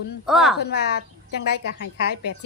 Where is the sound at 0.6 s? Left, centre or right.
Left.